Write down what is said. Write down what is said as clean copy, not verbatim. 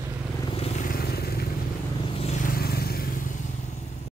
(no speech)